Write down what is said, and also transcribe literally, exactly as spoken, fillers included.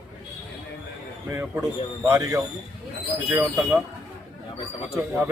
మేము ఎప్పుడు భారీగా విజయవంతంగా యాభై.